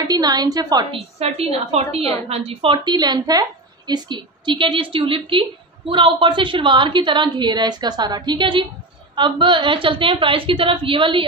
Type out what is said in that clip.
39 से 40, 30 40 है, हाँ जी 40 लेंथ है इसकी, ठीक है जी। इस ट्यूलिप की पूरा ऊपर से शलवार की तरह घेर है इसका सारा, ठीक है जी। अब चलते हैं प्राइस की तरफ। ये वाली।